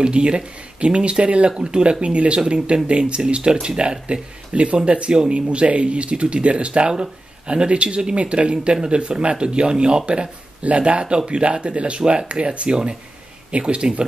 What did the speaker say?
Dire che i ministeri della cultura, quindi le sovrintendenze, gli storici d'arte, le fondazioni, i musei, gli istituti del restauro, hanno deciso di mettere all'interno del formato di ogni opera la data o più date della sua creazione, e questa informazione.